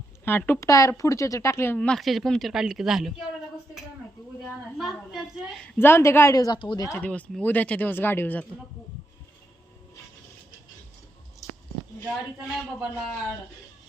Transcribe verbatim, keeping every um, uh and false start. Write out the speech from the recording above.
हा, टूप टायर पुढच्याचे टाकले, मागच्याचे पंक्चर काढली की झालं. केवढ्याला बसते काय माहिती, उद्या आणायला सांगावं लागेल. जाऊन ते गाडीवर जातो उद्याच्या दिवस, मी उद्याच्या दिवस गाडीवर जातो. नको, गाडीचा नाही बाबा लाड.